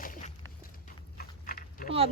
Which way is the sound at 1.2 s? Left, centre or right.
Left.